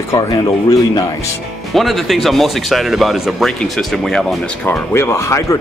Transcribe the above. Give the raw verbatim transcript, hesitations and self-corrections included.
The car handle really nice. One of the things I'm most excited about is the braking system we have on this car. We have a hydro